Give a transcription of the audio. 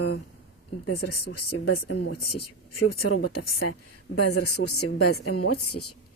Без ресурсів, без емоцій. Що ви це робите все без ресурсів, без емоцій.